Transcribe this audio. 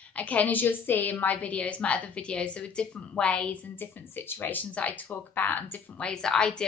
Okay, and as you'll see in my videos, my other videos, there are different ways and different situations that I talk about and different ways that I deal